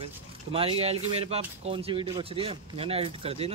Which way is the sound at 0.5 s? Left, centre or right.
Centre.